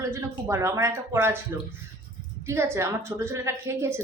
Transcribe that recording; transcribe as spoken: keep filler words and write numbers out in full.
জন্য খুব ভালো। আমার একটা পড়া ছিল, ঠিক আছে, আমার ছোটো ছেলেটা খেয়ে খেয়েছে।